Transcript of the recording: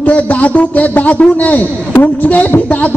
उनके दादू के दादू ने, उनके भी दादू।